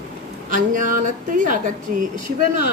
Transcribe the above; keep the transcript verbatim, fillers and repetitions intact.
அஞ்ஞானத்தை அகற்றி சிவனா.